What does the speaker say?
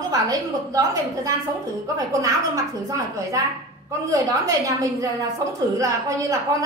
Cứ bảo lấy một đón về một thời gian sống thử, có phải quần áo đâu mặc thử xong rồi cởi ra. Con người đón về nhà mình rồi là sống thử là coi như là con.